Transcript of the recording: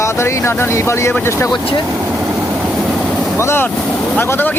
তাড়াতাড়ি নানা নিয়ে পালিয়ে যাবার চেষ্টা করছে। মদন, আর কত বাকি?